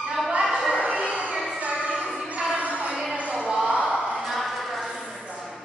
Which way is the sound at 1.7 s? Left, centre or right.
Right.